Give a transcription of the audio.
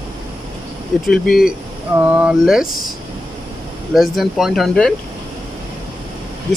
It will be less than 0.100. This